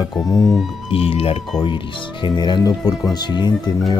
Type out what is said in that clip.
Común y el arco iris, generando por consiguiente nuevas